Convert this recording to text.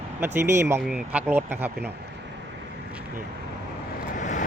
มันสิมีหมองพักรถนะครับพี่น้อง นี่